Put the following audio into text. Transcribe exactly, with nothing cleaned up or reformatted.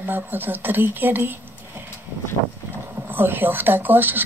Από το Τρίκερι, όχι, οκτακόσιες.